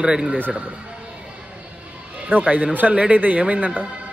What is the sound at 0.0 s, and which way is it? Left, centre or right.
Speech, right.